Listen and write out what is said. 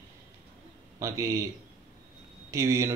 మనకి TV unit.